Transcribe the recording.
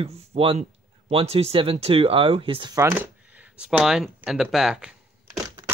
12720. Here's the front, spine, and the back.